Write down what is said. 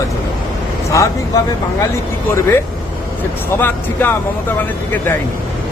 স্বাভাবিকভাবে বাঙালি কি করবে সে সবার ঠিকা মমতা ব্যানার্জিকে দেয়নি।